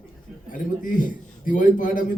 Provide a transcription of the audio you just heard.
आणि मग ती दिवाळी पहाट आम्ही.